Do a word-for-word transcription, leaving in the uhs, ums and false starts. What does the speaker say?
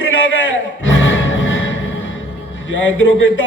ನಾವೇ. ಎದ್ರು ಬಿದ್ದ.